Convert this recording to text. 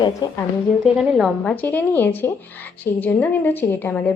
গেছে। আমি যেহেতু এখানে লম্বা চিড়ে নিয়েছি সেই জন্য কিন্তু চিড়েটা আমাদের।